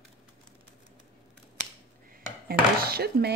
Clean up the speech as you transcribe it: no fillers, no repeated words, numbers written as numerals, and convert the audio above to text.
And this should make